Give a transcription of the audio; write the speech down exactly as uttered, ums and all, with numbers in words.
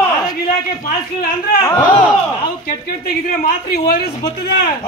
ಆರೋಗ್ಯ ಇಲಾಖೆ ಪಾಲಿಸಲಿಲ್ಲ ಅಂದ್ರೆ ನಾವು ಕೆಟ್ಟ ಕೆಟ್ಟ ತೆಗಿದ್ರೆ ಮಾತ್ರ ಈ ವೈರಸ್ ಬರ್ತದೆ.